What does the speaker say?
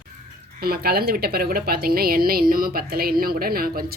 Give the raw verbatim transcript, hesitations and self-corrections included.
நம்ம கலந்து விட்ட பிறகு கூட பார்த்திங்கன்னா எண்ணெய் இன்னமும் பத்தலை. இன்னும் கூட நான் கொஞ்சம்.